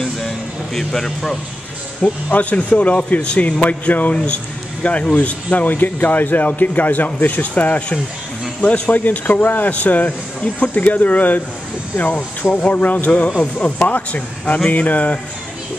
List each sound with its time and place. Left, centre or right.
0.7 s a man's voice: centre
2.0 s speech: left
12.6 s speech: left